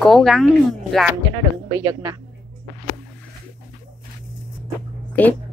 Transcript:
Cố gắng làm cho nó đừng bị giật nè. Tiếp.